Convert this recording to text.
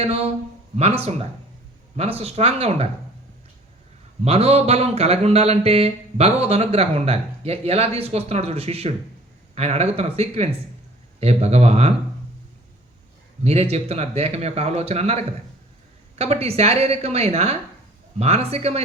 మనసు ఉండాలి, మనసు స్ట్రాంగ్గా ఉండాలి. మనోబలం కలిగి ఉండాలంటే భగవద్ అనుగ్రహం ఉండాలి. ఎలా తీసుకొస్తున్నాడు చూడు శిష్యుడు, ఆయన అడుగుతున్న సీక్వెన్స్. ఏ భగవాన్, మీరే చెప్తున్నారు దేహం యొక్క ఆలోచన అన్నారు కదా, కాబట్టి శారీరకమైన మానసికమైన.